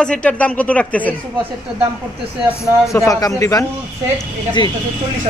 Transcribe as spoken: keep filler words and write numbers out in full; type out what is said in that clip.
সেটটার দাম কত রাখতেছেন? এই সোফা সেটটার দাম পড়তেছে আপনার sofa cum divan. Full set, এটা পড়তেছে চল্লিশ।